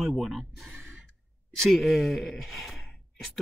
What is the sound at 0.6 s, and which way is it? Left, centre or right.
Gasp, right.